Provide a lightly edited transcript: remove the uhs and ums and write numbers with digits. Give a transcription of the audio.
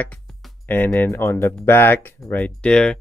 And then on the back right there.